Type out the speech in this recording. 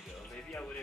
Maybe I wouldn't.